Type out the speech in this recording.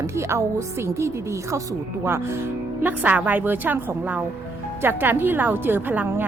ที่เอาสิ่งที่ดีๆ เข้าสู่ตัว รักษาไวเวอร์ชันของเรา จากการที่เราเจอพลังงาน